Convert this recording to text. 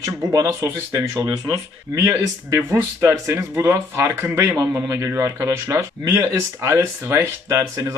Için bu bana sosis demiş oluyorsunuz. Mir ist bewusst derseniz bu da farkındayım anlamına geliyor arkadaşlar. Mir ist alles recht derseniz.